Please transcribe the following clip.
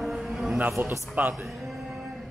Na wodospady.